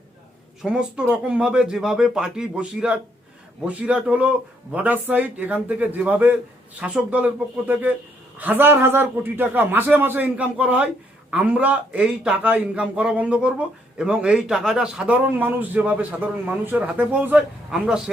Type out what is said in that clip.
সমস্ত রকমভাবে যেভাবে পার্টি বসিরহাট হলো বর্ডার সাইড, এখান থেকে যেভাবে শাসক দলের পক্ষ থেকে হাজার হাজার কোটি টাকা মাসে মাসে ইনকাম করা হয়, আমরা এই টাকা ইনকাম করা বন্ধ করব এবং এই টাকাটা সাধারণ মানুষ যেভাবে সাধারণ মানুষের হাতে পৌঁছায় আমরা।